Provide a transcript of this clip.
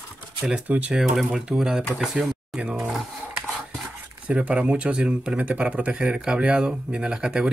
El estuche o la envoltura de protección, que no sirve para mucho, simplemente para proteger el cableado. Vienen las categorías.